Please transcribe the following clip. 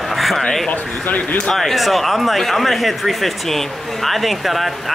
All right. All right, so I'm like, I'm gonna hit 315. I think that I